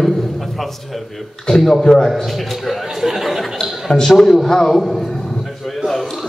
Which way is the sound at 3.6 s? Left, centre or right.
Centre.